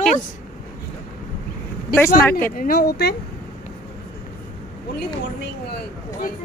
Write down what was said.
First This one, market. No open? Only morning.